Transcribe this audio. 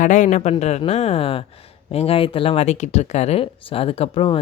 கடை என்ன பண்ணுறாருன்னா வெங்காயத்தெல்லாம் வதக்கிட்டுருக்காரு. ஸோ அதுக்கப்புறம்.